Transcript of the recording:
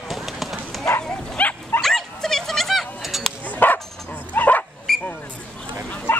Zu mir, zu mir, zu mir!